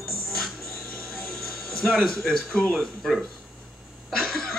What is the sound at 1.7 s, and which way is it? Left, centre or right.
Music, centre.